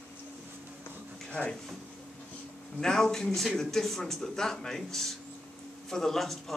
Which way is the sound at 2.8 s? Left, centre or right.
Centre.